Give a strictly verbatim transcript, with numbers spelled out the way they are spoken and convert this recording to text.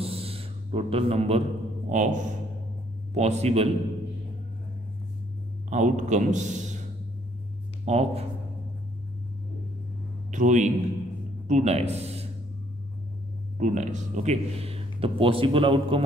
Total number of possible outcomes of throwing two dice two dice okay the possible outcome.